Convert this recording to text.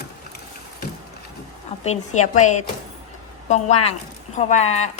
เอาเป็นเสียบไว้ ว่างๆเพราะว่า